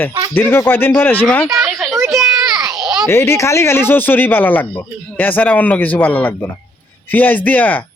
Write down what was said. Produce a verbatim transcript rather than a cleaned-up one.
দীর্ঘ কয়দিন পরে সীমা এইটি খালি খালি চচ্চড়ি ভালো লাগবো, এছাড়া অন্য কিছু ভালো লাগবে না। পেঁয়াজ দিয়া।